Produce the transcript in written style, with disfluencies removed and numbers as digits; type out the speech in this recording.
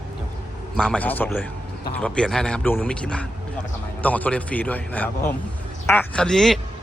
มาใหม่สดๆเลยเดี๋ยวมาเปลี่ยนให้นะครับ ดวงหนึงไม่กี่บาท เอาไปทำไม ต้องขอโทษ FC ด้วยนะครับ ผม อ่ะคันนี้